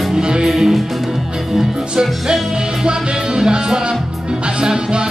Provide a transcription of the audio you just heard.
Solèy, koi, mé nou la zoi, a shak foi.